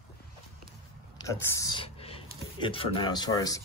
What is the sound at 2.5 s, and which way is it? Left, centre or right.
Speech, centre.